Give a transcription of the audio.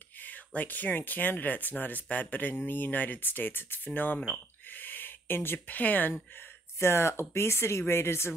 Like here in Canada, it's not as bad, but in the United States, it's phenomenal. In Japan, the obesity rate is